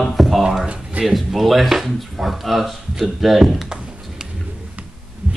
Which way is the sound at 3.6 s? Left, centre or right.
Centre.